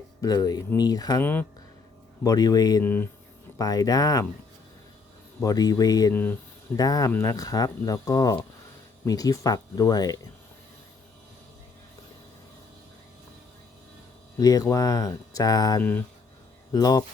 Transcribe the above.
เลย มีทั้ง บริเวณปลายด้าม บริเวณด้ามนะครับ แล้วก็ มีที่ฝักด้วย เรียกว่าจาน รอบ